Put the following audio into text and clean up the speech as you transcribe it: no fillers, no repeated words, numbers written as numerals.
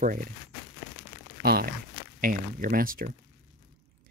Afraid. I am your master.